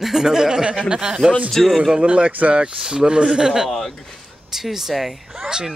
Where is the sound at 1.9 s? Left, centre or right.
Right.